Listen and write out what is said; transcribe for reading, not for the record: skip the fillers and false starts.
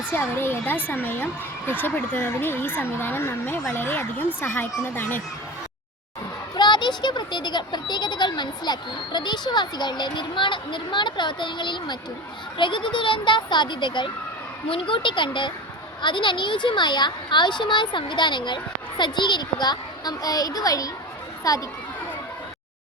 അവരെ യഥാസമയം രക്ഷപ്പെടുത്തുന്നതിന് ഈ സംവിധാനം നമ്മെ വളരെയധികം സഹായിക്കുന്നതാണ്. പ്രാദേശിക പ്രത്യേകതകൾ മനസ്സിലാക്കി പ്രദേശവാസികളുടെ നിർമ്മാണ പ്രവർത്തനങ്ങളിലും മറ്റും പ്രകൃതി ദുരന്ത സാധ്യതകൾ മുൻകൂട്ടി കണ്ട് അതിനനുയോജ്യമായ ആവശ്യമായ സംവിധാനങ്ങൾ സജ്ജീകരിക്കുക ഇതുവഴി സാധിക്കും.